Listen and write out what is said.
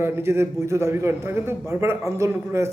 নিজেদের বৈধ দাবি করেন, তারা কিন্তু বারবার আন্দোলন করে আসছে।